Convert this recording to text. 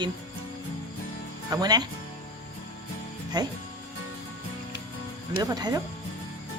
กิน ขอมือนะ ไทย เรือผัดไทยแล้ว